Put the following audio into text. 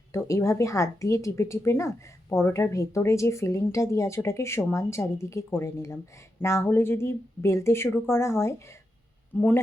তো এইভাবে হাত দিয়ে টিপে টিপে না পরোটার ভেতরে যে ফিলিংটা দিয়ে আছে ওটাকে সমান চারিদিকে করে নিলাম। না হলে যদি বেলতে শুরু করা হয় মনে